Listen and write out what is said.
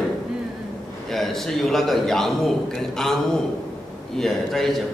是由那个杨木跟桉木也在一起。